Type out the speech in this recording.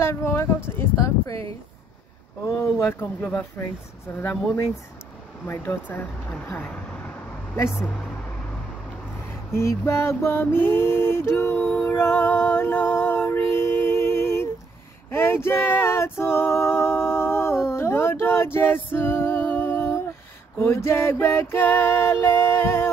Hello everyone, welcome to Instant Praise. Oh, welcome, Global Friends. It's another moment, my daughter and I. Let's sing. Ìgbàgbọ́ mi dúró lórí ẹ̀jẹ̀ àtòdodo Jésù, kò jẹ́ gbẹ́kẹ̀lé.